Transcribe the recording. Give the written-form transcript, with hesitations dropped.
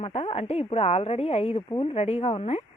అంటే ఇప్పుడు ఆల్రెడీ 5 పూలు రెడీగా ఉన్నాయి.